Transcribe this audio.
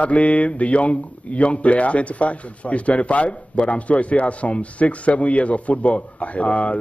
Certainly the young player. 25. He's 25, but I'm sure he still has some 6-7 years of football ahead.